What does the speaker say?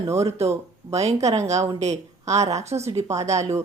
నోరుతో భయంకరంగా ఉండే ఆ రాక్షసుడి పాదాలు.